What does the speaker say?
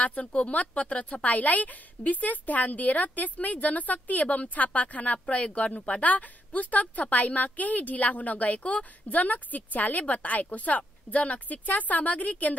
निर्वाचनको मतपत्र छपाईलाई विशेष ध्यान दिएर त्यसमै जनशक्ति एवं छापाखाना प्रयोग गर्नुपर्दा पुस्तक छपाईमा केही ढिला हुन गएको जनक शिक्षाले बताएको छ। जनक शिक्षा सामग्री केन्द्र।